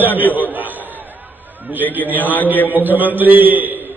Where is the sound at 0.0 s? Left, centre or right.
Left.